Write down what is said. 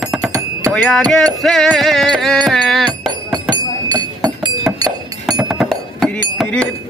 হইয়া গেছে। পিরিত পিরিত।